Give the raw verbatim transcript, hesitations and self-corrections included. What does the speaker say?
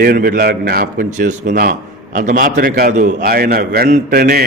దేవుని బిడ్డలారా, జ్ఞాపకం చేసుకుందాం. అంత మాత్రమే కాదు, ఆయన వెంటనే.